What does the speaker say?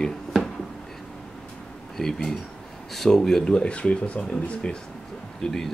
Heavy. So we will do an X-ray first in this case. Jadi.